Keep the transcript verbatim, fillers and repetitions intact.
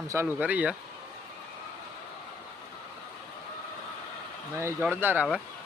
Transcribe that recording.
ચાલુ કરીએ ને એ જોરદાર આવે.